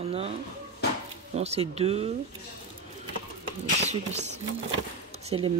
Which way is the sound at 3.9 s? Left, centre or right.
Right.